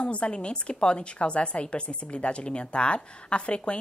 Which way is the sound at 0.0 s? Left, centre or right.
Left.